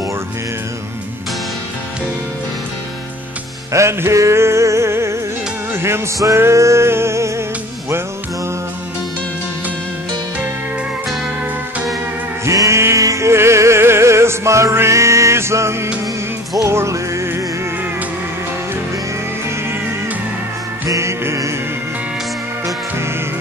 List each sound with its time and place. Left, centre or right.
3.7 s music: right
12.4 s music: right
20.8 s music: right